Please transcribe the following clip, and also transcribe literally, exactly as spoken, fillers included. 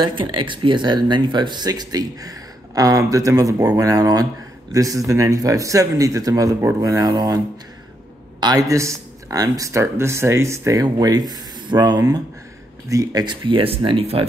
Second X P S, I had a ninety-five sixty um, that the motherboard went out on. This is the ninety-five seventy that the motherboard went out on. I just, I'm starting to say stay away from the X P S ninety-five.